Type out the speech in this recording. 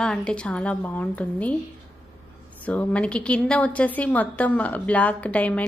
అంటే చాలా బాగుంటుంది. సో మనకి కింద వచ్చేసి మొత్తం బ్లాక్ డైమండ్.